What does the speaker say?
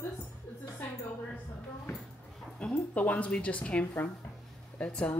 This is the same builder as the other one? Mm-hmm. The ones we just came from. It's